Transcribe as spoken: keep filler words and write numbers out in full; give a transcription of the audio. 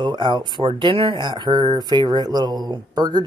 Out for dinner at her favorite little burger.